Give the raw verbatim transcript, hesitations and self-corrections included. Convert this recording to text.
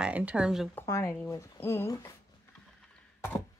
In terms of quantity with ink.